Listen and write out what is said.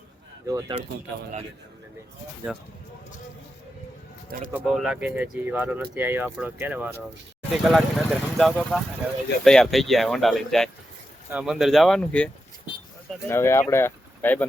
જો તડકો કેવો લાગે તમને બે, જો તડકો બહુ લાગે છે. હજી વારો નથી આવ્યો આપણો, ક્યારે વારો આવશે? અડધી કલાકની અંદર સમજાવતો હતા અને હવે જો તૈયાર થઈ ગયા, હોન્ડા લઈને જાય. આ મંદિર જવાનું છે અને હવે આપણે ભાઈબંધ.